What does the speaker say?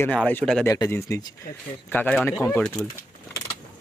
এখানে 250 টাকা দিয়ে একটা জিন্স নিচ্ছি, কাকারে অনেক কম করে তুল।